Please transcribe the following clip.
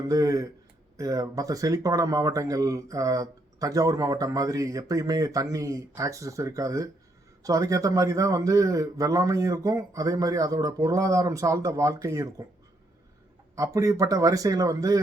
வந்து மற்ற செழிப்பான மாவட்டங்கள், தஞ்சாவூர் மாவட்டம் மாதிரி எப்பயுமே தண்ணி ஆக்சஸ் இருக்காது. ஸோ அதுக்கேற்ற மாதிரி தான் வந்து வெள்ளாமையும் இருக்கும், அதே மாதிரி அதோட பொருளாதாரம் சார்ந்த வாழ்க்கையும் இருக்கும். அப்படிப்பட்ட வரிசையில் வந்து.